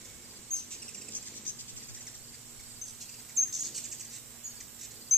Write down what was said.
(no speech)